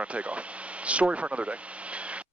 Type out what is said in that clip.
On takeoff. Story for another day.